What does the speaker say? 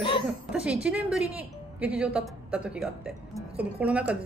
私1年ぶりに劇場立った時があって、このコロナ禍で。